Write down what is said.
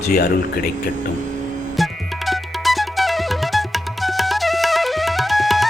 அருள் கிடைக்கட்டும்.